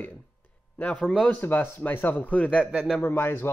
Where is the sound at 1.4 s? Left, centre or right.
Left.